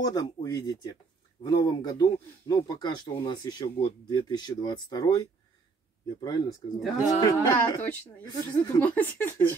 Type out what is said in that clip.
Годом увидите в новом году. Но пока что у нас еще год 2022. Я правильно сказал? Да, точно. Я тоже задумалась.